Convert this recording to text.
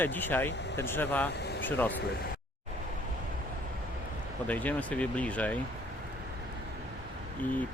Dzisiaj te drzewa przyrosły. Podejdziemy sobie bliżej i